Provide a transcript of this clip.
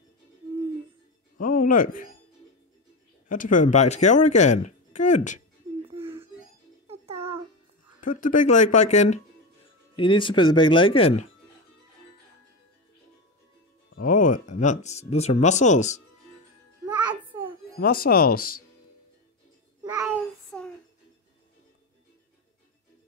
Oh, look. Had to put him back together again. Good. Put the big leg back in. He needs to put the big leg in. Oh, and those are muscles. Muscles. Muscles.